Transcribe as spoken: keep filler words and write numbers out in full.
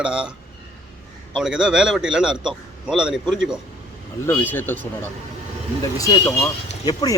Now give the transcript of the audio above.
அவனுக்கு ஏதோ வேலை வெட்டி இல்லைன்னு அர்த்தம். முதல்ல அதை நீ புரிஞ்சுக்கோ. நல்ல விஷயத்த சொன்னடா. இந்த விஷயத்த எப்படி?